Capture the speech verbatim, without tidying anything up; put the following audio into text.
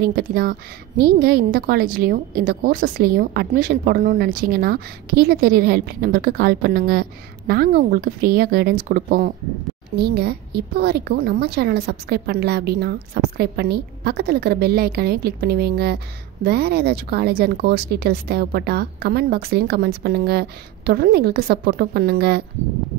பற்றி தான். நீங்கள் இந்த காலேஜ்லேயும் இந்த கோர்சஸ்லேயும் அட்மிஷன் போடணும்னு நினச்சிங்கன்னா கீழே தெரியிற ஹெல்ப்லைன் நம்பருக்கு கால் பண்ணுங்கள். நாங்கள் உங்களுக்கு ஃப்ரீயாக கைடன்ஸ் கொடுப்போம். நீங்கள் இப்போ வரைக்கும் நம்ம சேனலை சப்ஸ்கிரைப் பண்ணல அப்படின்னா சப்ஸ்கிரைப் பண்ணி பக்கத்தில் இருக்கிற பெல் ஐக்கானையும் கிளிக் பண்ணி வைங்க. வேறு ஏதாச்சும் college and course details தேவைப்பட்டால் கமெண்ட் பாக்ஸ்லேயும் கமெண்ட்ஸ் பண்ணுங்கள். தொடர்ந்து எங்களுக்கு சப்போர்ட்டும் பண்ணுங்கள்.